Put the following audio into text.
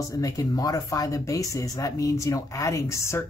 And they can modify the bases. That means, you know, adding certain